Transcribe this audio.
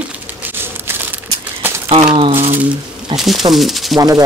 I think from one of the